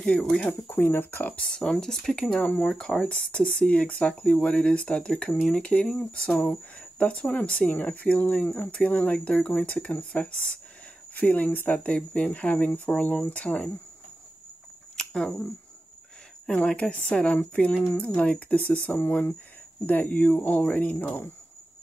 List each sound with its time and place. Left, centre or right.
0.0 s speech: centre
0.5 s speech: left
1.3 s speech: centre
2.4 s speech: left
2.7 s speech: centre
15.0 s a sound: centre
16.4 s speech: centre